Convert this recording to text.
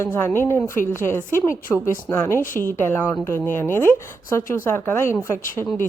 అన్ని నేను ఫిల్ చేసి మీకు చూపిస్తున్నాను షీట్ ఎలా ఉంటుంది అనేది. సో చూసారు కదా, ఇన్ఫెక్షన్.